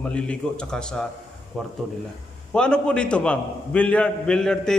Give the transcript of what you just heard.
Maliligo tsaka sa kwarto nila. O ano po dito, ma'am? Billiard.